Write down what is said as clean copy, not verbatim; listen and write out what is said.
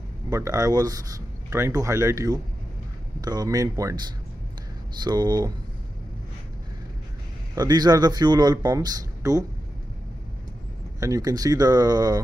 But I was trying to highlight you the main points. So these are the fuel oil pumps too, and you can see the